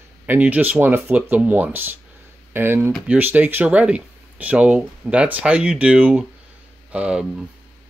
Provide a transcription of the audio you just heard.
And you just want to flip them once, and your steaks are ready. So that's how you do.